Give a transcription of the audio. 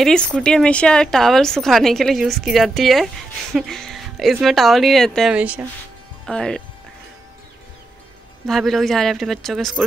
मेरी स्कूटी हमेशा टावल सुखाने के लिए यूज़ की जाती है, इसमें टावल ही रहता है हमेशा। और भाभी लोग जा रहे हैं अपने बच्चों के स्कूल।